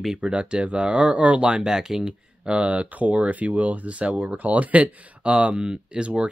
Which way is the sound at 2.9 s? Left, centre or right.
Right.